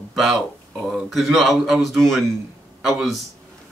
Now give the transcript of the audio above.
About, because you know I was.